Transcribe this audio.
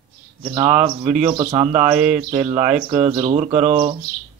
جناب، ویڈیو پسند آئے تے لائک ضرور کرو۔